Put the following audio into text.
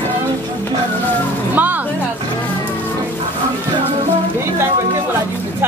Mom. These things right here what I use to